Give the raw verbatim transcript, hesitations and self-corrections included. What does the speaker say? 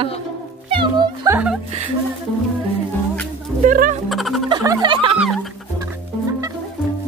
Dara.